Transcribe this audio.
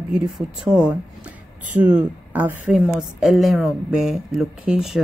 Beautiful tour to our famous Elerangbe location.